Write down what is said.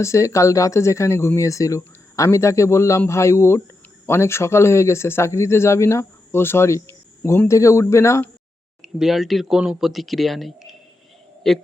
আছে কাল রাতে যেখানে ঘুমিয়েছিল। আমি তাকে বললাম, ভাই ওঠ, অনেক সকাল হয়ে গেছে, চাকরিতে যাবি না? ও সরি, ঘুম থেকে উঠবে না? বিড়ালটির কোনো প্রতিক্রিয়া নেই।